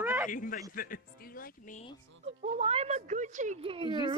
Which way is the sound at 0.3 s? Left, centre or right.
Left.